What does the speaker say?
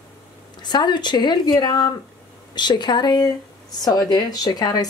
140 گرم شکر ساده، شکر.